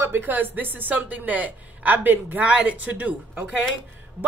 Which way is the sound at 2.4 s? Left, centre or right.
Right.